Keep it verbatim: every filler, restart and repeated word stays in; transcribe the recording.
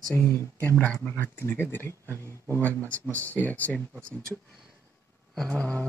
चाहिँ क्यामेराहरूमा राख्दिनँ क्या धेरै, अनि मोबाइलमा चाहिँ म सेन्ड गरिदिन्छु।